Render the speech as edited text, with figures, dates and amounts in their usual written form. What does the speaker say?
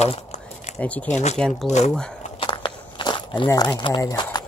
Then she came again blue. And then I had